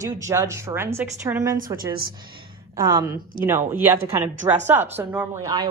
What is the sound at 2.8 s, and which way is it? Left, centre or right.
A woman's voice, centre.